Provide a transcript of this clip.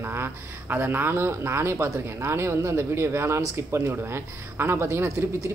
அதை நானே பார்த்துருக்கேன். நானே வந்து அந்த வீடியோ வேணான்னு ஸ்கிப் பண்ணி விடுவேன். ஆனால் பார்த்தீங்கன்னா திருப்பி திருப்பி.